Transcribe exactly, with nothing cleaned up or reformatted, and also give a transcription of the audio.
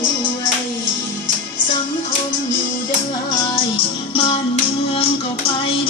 วย สังคมอยู่ได้ บ้านเมืองก็ไป